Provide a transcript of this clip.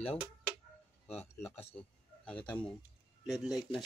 Ilaw. Wah, lakas oh. Nakita mo, LED light na.